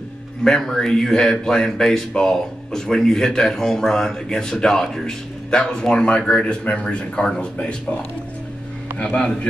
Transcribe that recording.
Memory you had playing baseball was when you hit that home run against the Dodgers. That was one of my greatest memories in Cardinals baseball. How about it,